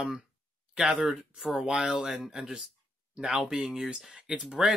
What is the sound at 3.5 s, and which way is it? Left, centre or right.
Speech, right.